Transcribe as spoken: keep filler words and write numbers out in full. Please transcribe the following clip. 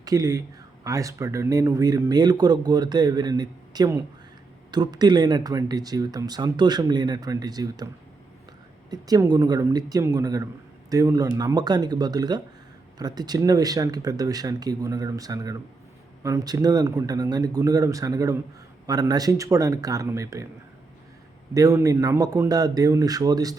మిక్కిలి ఆయాసపడ్డాడు. నేను వీరి మేలు కొరకు కోరితే వీరి నిత్యము తృప్తి లేనటువంటి జీవితం, సంతోషం లేనటువంటి జీవితం, నిత్యం గునుగడం, నిత్యం గునగడం. దేవునిలో నమ్మకానికి బదులుగా ప్రతి చిన్న విషయానికి పెద్ద విషయానికి గునగడం, సనగడం. మనం చిన్నది అనుకుంటున్నాం కానీ గునగడం, సనగడం వారు నశించుకోవడానికి కారణమైపోయింది. దేవుణ్ణి నమ్మకుండా దేవుణ్ణి శోధిస్తూ.